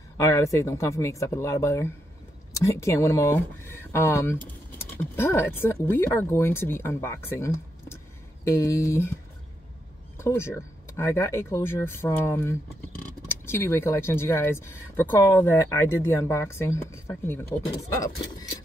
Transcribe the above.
All I gotta say is don't come for me because I put a lot of butter. Can't win them all. But we are going to be unboxing a closure. I got a closure from Cubieway Collections. You guys recall that I did the unboxing. If I can even open this up.